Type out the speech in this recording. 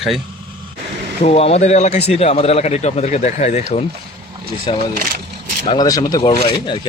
খাই। তো আমাদের এলাকায় সেটা, আমাদের এলাকাটা একটু আপনাদেরকে দেখাই। দেখুন, এই আমাদের বাংলাদেশের মধ্যে গড়বাড়ি আর কি।